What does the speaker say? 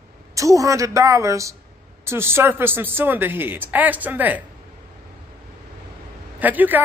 $200 to surface some cylinder heads? Ask them that. Have you guys